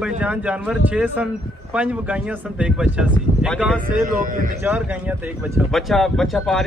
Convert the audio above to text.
بھائی جان، جانور چھ سن، پنج گائیاں سن تے اک وچھا سی۔ اک گاں سیل ہو گئی تے چار گائیاں تے اک وچھا۔ وچھا پا۔